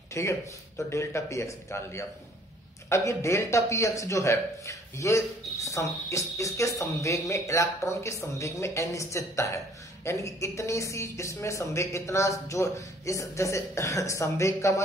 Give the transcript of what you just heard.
ठीक है, तो delta P x निकाल लिया। अब ये delta P x जो है ये इसके संवेग में, इलेक्ट्रॉन के संवेग में अनिश्चितता है, यानी कि इतनी सी इसमें संवेग, इतना जो इस जैसे संवेग का मान।